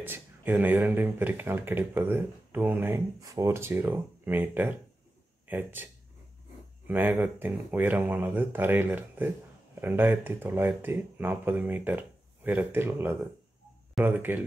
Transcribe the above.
இதனை இரண்டையும் பெருக்கினால் கிடைப்பது 2940 மீட்டர் h. மேகத்தின் உயரமானது தரையிலிருந்து 2940 மீட்டர் உயரத்தில் உள்ளது. மூன்றாவது கேள்வி.